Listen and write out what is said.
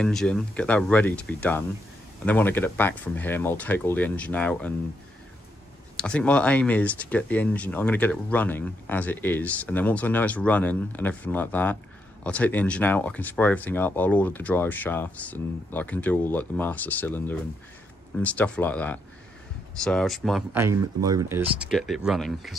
Engine, get that ready to be done, and then when I get it back from him, I'll take all the engine out, and I think my aim is to get the engine, I'm going to get it running as it is, and then once I know it's running and everything like that, I'll take the engine out, I can spray everything up, I'll order the drive shafts, and I can do all like the master cylinder and stuff like that. So my aim at the moment is to get it running, because